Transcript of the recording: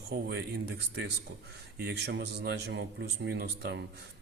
Враховує індекс тиску. І якщо ми зазначимо плюс-мінус там.